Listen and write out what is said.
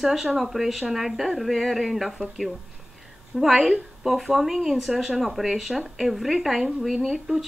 Insertion operation at the rear end of a queue. While performing insertion operation, every time we need to